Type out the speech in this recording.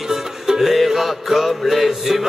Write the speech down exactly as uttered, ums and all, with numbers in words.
Les rats comme les humains.